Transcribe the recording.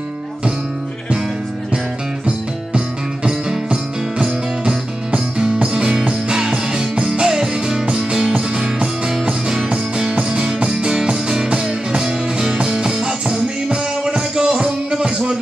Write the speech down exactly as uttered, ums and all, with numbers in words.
I'll tell me ma when I go home, the boys won't.